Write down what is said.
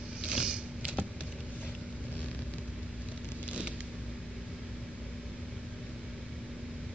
(no speech)